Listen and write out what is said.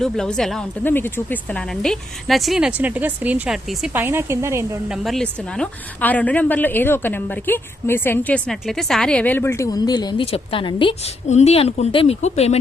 Blouse ఎలా ఉంటుందో మీకు చూపిస్తున్నానండి. నచ్చినట్టుగా స్క్రీన్ షాట్ తీసి పైన కింద నేను రెండు నెంబర్లు ఇస్తున్నాను. ఆ రెండు నెంబర్లు ఏదో ఒక నెంబర్కి మీరు సెండ్ చేసినట్లయితే శారీ అవైలబిలిటీ ఉంది లేనిది చెప్తానండి. ఉంది అనుకుంటే మీకు పేమెంట్.